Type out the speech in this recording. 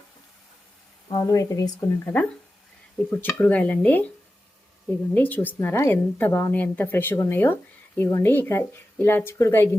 ఆలు అయితే వేసుకున్నాం కదా. ఇప్పుడు చిక్కుడుకాయలండి. ఇదిగోండి, చూస్తున్నారా ఎంత బాగున్నాయో, ఎంత ఫ్రెష్గా ఉన్నాయో. ఇదిగోండి, ఇక ఇలా చిక్కుడుకాయ.